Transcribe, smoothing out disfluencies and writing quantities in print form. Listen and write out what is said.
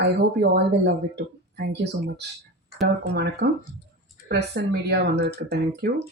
I hope you all will love it too. Thank you so much. எல்லாருக்கும் வணக்கம். Press and media வந்ததுக்கு thank you.